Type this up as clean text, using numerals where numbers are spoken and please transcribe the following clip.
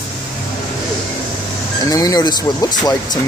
And then we notice what looks like to